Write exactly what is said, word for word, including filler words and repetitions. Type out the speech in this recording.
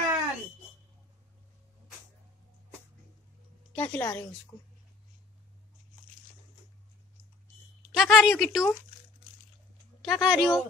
क्या खिला रहे हो उसको? क्या खा रही हो किट्टू? क्या खा रही हो?